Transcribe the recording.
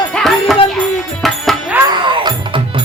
இருவர் மீது.